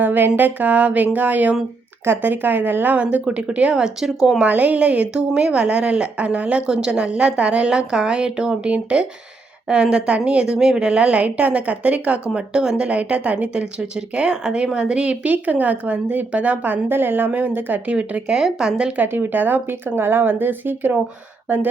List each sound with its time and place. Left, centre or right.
0.0 s a woman's voice: right; by 4.4 s centre
4.4 s speech: right
12.3 s a woman's voice: centre; by 17.9 s right
17.9 s speech: right
18.3 s speech: centre
18.9 s a woman's voice: right